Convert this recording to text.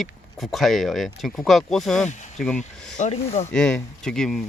국화예요. 예. 지금 국화 꽃은 지금 어린 거. 예, 지금.